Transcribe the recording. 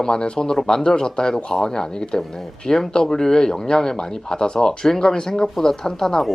만의 손으로 만들어졌다 해도 과언이 아니기 때문에 BMW의 영향을 많이 받아서 주행감이 생각보다 탄탄하고.